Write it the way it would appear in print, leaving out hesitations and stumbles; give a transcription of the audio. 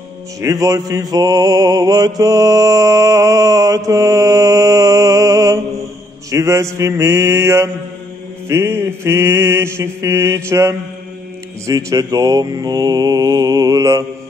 Și voi fi vouă tată și veți fi mie fii și fiice, zice Domnul.